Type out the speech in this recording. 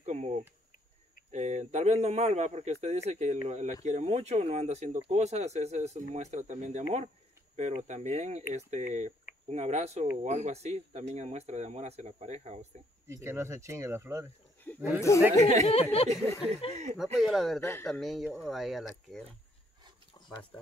Como, tal vez no mal, va, porque usted dice que la quiere mucho, no anda haciendo cosas, esa es muestra también de amor, pero también un abrazo o algo así también es muestra de amor hacia la pareja, usted. Y que no se chingue las flores. No, pues yo la verdad también yo a ella la quiero bastante.